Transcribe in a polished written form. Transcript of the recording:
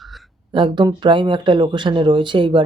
একদম প্রাইম একটা লোকেশানে রয়েছে এই বাড়ি।